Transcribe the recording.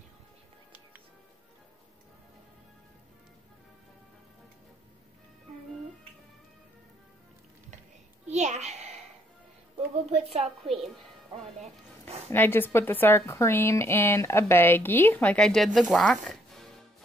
Yeah, we'll go put sour cream on it. And I just put the sour cream in a baggie like I did the guac.